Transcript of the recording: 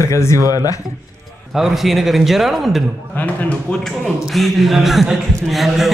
ከዚህ በኋላ አብርሽ፣ ይሄ ነገር እንጀራ ነው ምንድን ነው? አንተ ነው ቆጮ ነው፣ ከየት እንዳመጣችሁት ነው።